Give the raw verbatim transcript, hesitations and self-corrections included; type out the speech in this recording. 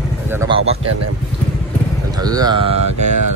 Cho nó bao bắt nha anh em. Mình thử uh, cái.